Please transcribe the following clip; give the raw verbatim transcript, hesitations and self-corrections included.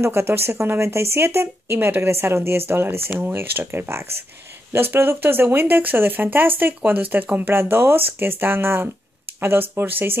catorce con noventa y siete y me regresaron diez dólares en un extra care bucks. Los productos de Windex o de Fantastic, cuando usted compra dos que están a, a dos por seis.